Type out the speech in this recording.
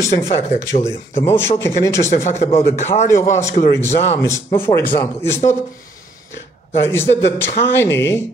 Interesting fact, actually. The most shocking and interesting fact about the cardiovascular exam is, for example, is that the tiny